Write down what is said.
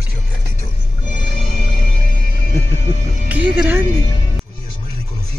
Cuestión de actitud. ¡Qué grande!